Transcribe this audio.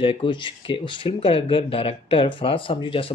जाए कुछ कि उस फिल्म का अगर डायरेक्टर फरहाद सामजी जैसा।